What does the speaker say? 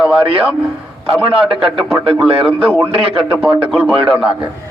வாரியம் தமிழ்நாட்டு கட்டுப்பாட்டுக்குள்ள இருந்து ஒன்றிய கட்டுப்பாட்டுக்குள் போயிடும். நாங்க.